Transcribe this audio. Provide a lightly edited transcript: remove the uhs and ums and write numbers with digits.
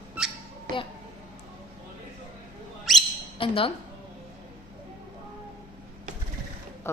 Ja. En dan?